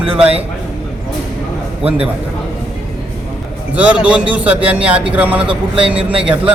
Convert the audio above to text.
आहे. वंदे मातरम. जर 2 दिवसात यांनी अतिक्रमणाचा कुठलाही निर्णय घेतला.